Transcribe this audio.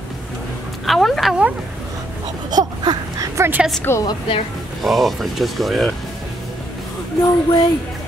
I wonder. Oh, Francesco up there. Oh, Francesco, yeah. No way.